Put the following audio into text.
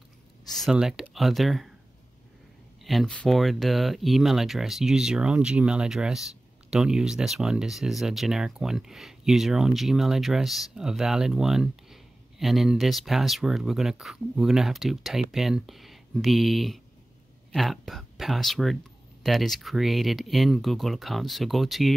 Select other. And for the email address, use your own Gmail address. Don't use this one. This is a generic one. Use your own Gmail address, a valid one. And in this password, we're gonna have to type in the app password that is created in Google account. So go to